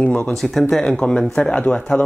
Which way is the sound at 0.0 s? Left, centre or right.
Left.